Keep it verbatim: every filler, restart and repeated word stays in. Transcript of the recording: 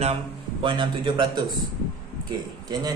enam perpuluhan enam tujuh peratus. Okey, kiranya.